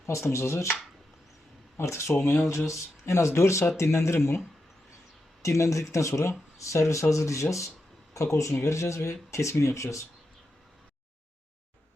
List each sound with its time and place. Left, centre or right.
0.0 s speech: left
1.8 s speech: left
2.1 s speech: left
2.5 s speech: left
5.4 s speech: left